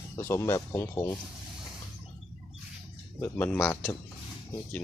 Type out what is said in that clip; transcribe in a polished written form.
ผสมแบบผงๆ แบบมันหมาดครับ ไม่กิน